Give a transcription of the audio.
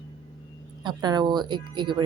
আপনারাও একেবারে।